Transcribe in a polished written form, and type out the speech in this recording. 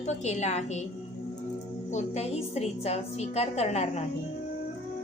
केला आहे, कोणत्याही स्त्रीचा स्वीकार करणार नाही.